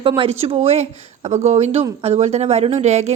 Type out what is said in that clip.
ഇപ്പം മരിച്ചു പോവേ. അപ്പോൾ ഗോവിന്ദും അതുപോലെ തന്നെ വരുണും രേഖയും.